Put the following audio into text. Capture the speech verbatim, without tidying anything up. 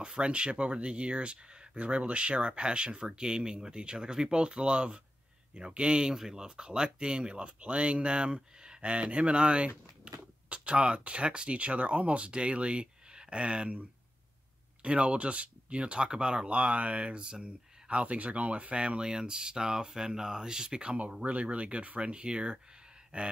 Friendship over the years because we're able to share our passion for gaming with each other because we both love, you know, games, we love collecting, we love playing them, and him and I t- uh, text each other almost daily, and you know, we'll just, you know, talk about our lives and how things are going with family and stuff. And uh, he's just become a really, really good friend here. And